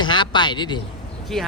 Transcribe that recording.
หาป้ายดิดิ ขี่